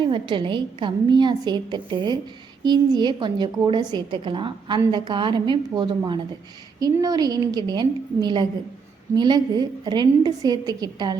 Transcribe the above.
வற்றலை கம்மியாக சேர்த்துட்டு இஞ்சியை கொஞ்சம் கூட சேர்த்துக்கலாம். அந்த காரமே போதுமானது. இன்னொரு இன்க்ரீடியன்ட் மிளகு. மிளகு 2 சேர்த்துக்கிட்டாலே.